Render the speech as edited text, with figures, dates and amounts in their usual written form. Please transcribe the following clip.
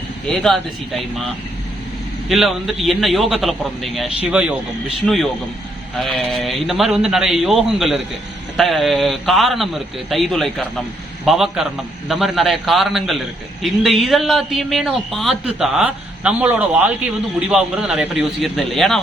ஏகாதசி டைமா, இல்ல வந்துட்டு என்ன யோகத்துல பிறந்தீங்க, சிவ யோகம், விஷ்ணு யோகம், இந்த மாதிரி வந்து நிறைய யோகங்கள் இருக்கு. காரணம் இருக்கு, தைதுளை கரணம், பவகரணம், இந்த மாதிரி நிறைய காரணங்கள் இருக்கு. இந்த இதெல்லாத்தையுமே நம்ம பார்த்து தான் நம்மளோட வாழ்க்கை வந்து முடிவாகுங்கிறது நிறைய பேர் யோசிக்கிறது இல்லை. ஏன்னா